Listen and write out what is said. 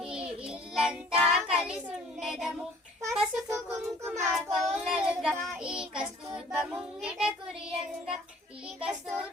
ఈ ఇల్లంతా కలిసుండెదము. పసుపు కుంకుమ కొల్లలుగా ఈ కస్తూర్బ ముంగిట కురియంగా, ఈ కస్తూర్బ.